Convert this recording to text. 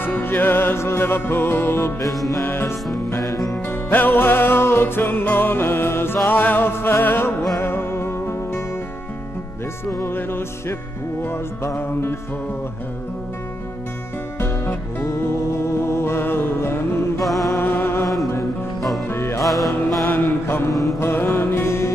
Passengers, Liverpool businessmen, farewell to Mona's Isle, farewell. This little ship was bound for hell. Oh, Ellan Vannin of the Isle of Man Company.